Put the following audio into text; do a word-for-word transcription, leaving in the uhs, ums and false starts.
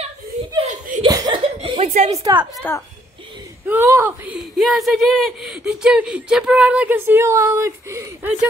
Yes, yes. Wait, Sammy, stop, stop. Oh, yes, I did it. Did you jump around like a seal, Alex? I jump.